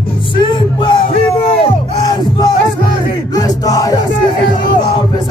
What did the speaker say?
¡Sí puedo! ¡Es fácil! ¡Lo estoy haciendo!